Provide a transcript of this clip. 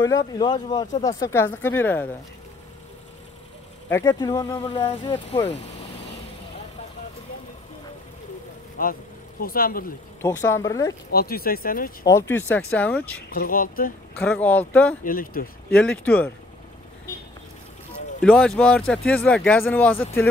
Bo'ylab iloji boricha dastavkasini qilib beradi. Aka, telefon nomerlaringizni aytib qo'ying. Hozir 91lik. 91lik. 683. 683. 46. 46. 54. 54. Iloji boricha tezroq gazini bosib.